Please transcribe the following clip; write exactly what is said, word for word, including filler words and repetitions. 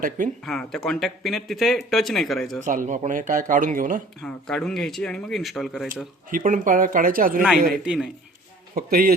Pin. हां, त्या contact pin आहेत, तिथे टच नाही करायचं. चालेल, मग आपण हे काय काढून घेऊ ना? हां, काढून घ्यायची आणि मग इन्स्टॉल करायचं. ही पण पा- काढायची अजून एक? नाही नाही, ती नाही. फक्त ही.